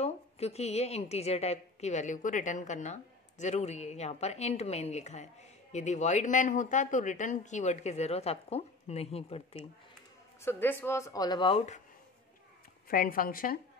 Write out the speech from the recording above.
क्योंकि ये integer type की वैल्यू को रिटर्न करना ज़रूरी है। यहाँ पर इंट मेन लिखा है, यदि वॉइड मेन होता तो रिटर्न कीवर्ड की ज़रूरत आपको नहीं पड़ती। So this was all about friend function.